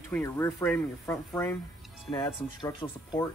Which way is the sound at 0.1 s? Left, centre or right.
Centre.